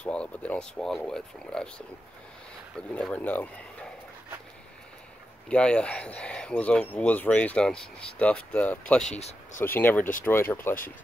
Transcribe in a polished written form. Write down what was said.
Swallow, but they don't swallow it from what I've seen. But you never know. Gaia was raised on stuffed plushies, so she never destroyed her plushies.